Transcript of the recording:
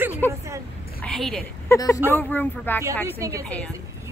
I hate it. There's no room for backpacks in Japan.